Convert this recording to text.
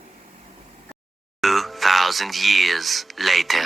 2,000 years later.